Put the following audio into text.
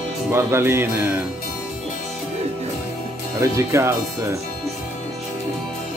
Guardalinee, reggicalze.